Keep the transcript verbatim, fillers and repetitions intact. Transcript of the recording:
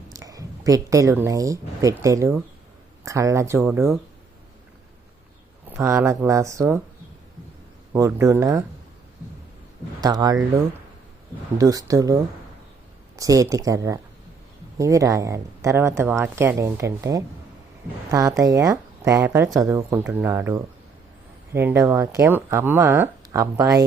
పెట్టెలు ఉన్నాయి. పెట్టెలు, కళ్ళజోడు, పాల గ్లాసు, ఒడ్డున, తాళ్ళు, దుస్తులు, చేతికర్ర ఇవి రాయాలి. తర్వాత వాక్యాలు ఏంటంటే, తాతయ్య పేపర్ చదువుకుంటున్నాడు. రెండో వాక్యం, అమ్మ అబ్బాయి.